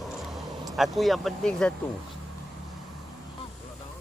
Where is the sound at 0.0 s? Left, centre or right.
Centre.